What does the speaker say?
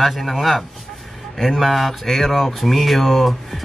Klase ng hub. NMAX, Aerox, Mio.